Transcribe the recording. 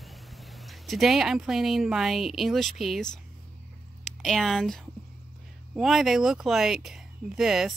Today I'm planting my English peas, and why they look like this.